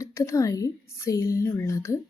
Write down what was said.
അടുത്തതായി സെയിലിനുള്ളത്.